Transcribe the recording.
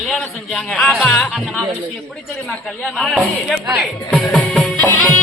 கல்யாணம் செஞ்சாங்க. ஆமா. அந்த அவளுக்கு எப்படி தெரியுமா கல்யாணம்? எப்படி?